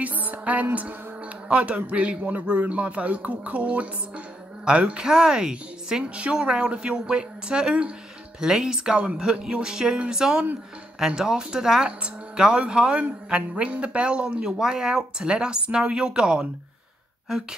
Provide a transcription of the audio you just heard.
And I don't really want to ruin my vocal cords. Okay, since you're out of your wit too, please go and put your shoes on, and after that, go home and ring the bell on your way out to let us know you're gone. Okay.